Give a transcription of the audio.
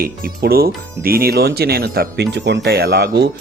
ఇప్పుడు దీనిలోంచి నేను తప్పించుకుంటే ఎలాగూ?